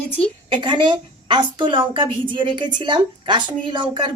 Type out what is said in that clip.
এখানে আস্ত লঙ্কা ভিজিয়ে রেখেছিলাম, কাশ্মীরি লঙ্কার।